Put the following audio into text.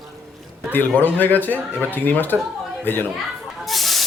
তেল গরম হয়ে গেছে, এবার চিংড়ি মাছটা ভেজে নেবো।